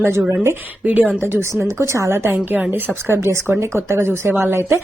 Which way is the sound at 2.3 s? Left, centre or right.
Right.